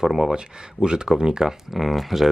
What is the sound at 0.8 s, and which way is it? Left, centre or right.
Speech, right.